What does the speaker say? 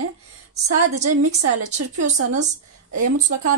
Sadece mikserle çırpıyorsanız mutlaka.